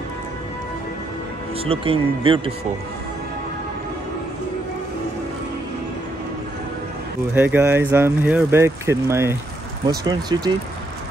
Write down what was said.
It's looking beautiful. Hey guys, I'm here back in my Mouscron city.